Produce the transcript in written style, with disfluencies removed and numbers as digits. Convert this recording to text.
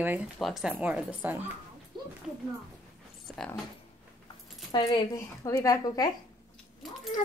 Anyway, it blocks out more of the sun. So, bye, baby. We'll be back, okay?